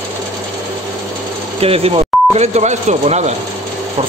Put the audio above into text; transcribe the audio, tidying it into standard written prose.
¿Qué decimos? ¿Qué lento va esto? Pues nada, por